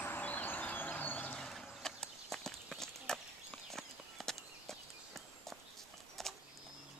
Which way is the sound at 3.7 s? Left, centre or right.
Centre.